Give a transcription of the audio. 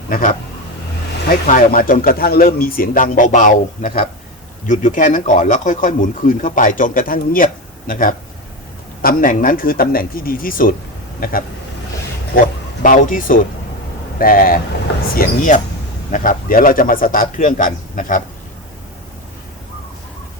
นะครับ ให้คลายออกมาจนกระทั่งเริ่มมีเสียงดังเบาๆนะครับ หยุดอยู่แค่นั้นก่อนแล้วค่อยๆ หมุนคืนเข้าไปจนกระทั่งเงียบนะครับ ตำแหน่งนั้นคือตำแหน่งที่ดีที่สุดนะครับ กดเบาที่สุด แต่เสียงเงียบนะครับ เดี๋ยวเราจะมาสตาร์ทเครื่องกันนะครับ